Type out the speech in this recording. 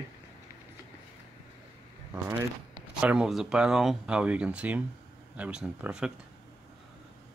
Alright, I remove the panel, how you can see, everything perfect.